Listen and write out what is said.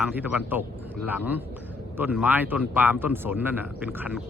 างทิศตะวันตกหลัง ต้นไม้ต้นปาล์มต้นสนนั่นน่ะเป็นคัน